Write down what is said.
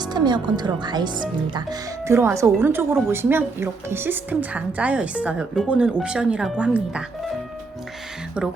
시스템 에어컨 들어가 있습니다. 들어와서 오른쪽으로 보시면 이렇게 시스템 장 짜여 있어요. 요거는 옵션이라고 합니다. 그리고